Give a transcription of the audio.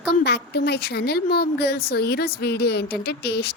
Welcome back to my channel mom girl. So ఈరోజు video ఏంటంటే taste.